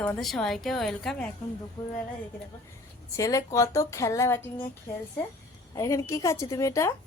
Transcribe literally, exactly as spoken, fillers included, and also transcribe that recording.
তোমাদের সবাইকে welcome. এখন দুপুরবেলায় দেখে দেখো ছেলে কত খেলনা বাটি নিয়ে খেলছে। আর এখানে কি খাচ্ছ তুমি এটা?